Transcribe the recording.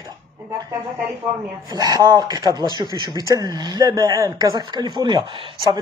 عندها كازا كاليفورنيا. في الحقيقة الله، شوفي شوفي حتى اللمعان، كازا في كاليفورنيا صافي.